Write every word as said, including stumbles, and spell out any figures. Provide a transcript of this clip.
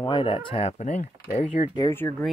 Why that's happening. There's your there's your green.